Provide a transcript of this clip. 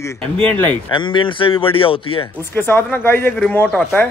Ambient light. Ambient से भी बढ़िया होती है। उसके साथ ना गाइस एक रिमोट आता है।